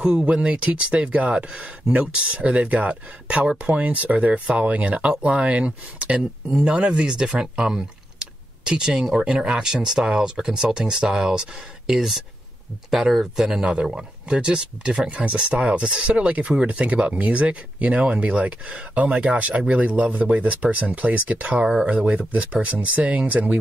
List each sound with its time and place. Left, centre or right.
0.2 s speech: right; by 12.2 s centre
13.9 s speech: right
15.0 s speech: right